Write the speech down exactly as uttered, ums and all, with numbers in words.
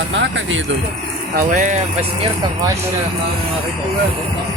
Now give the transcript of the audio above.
Однакові йдуть, але восьмірка важча на сто.